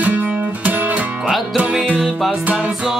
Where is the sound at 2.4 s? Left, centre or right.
Right.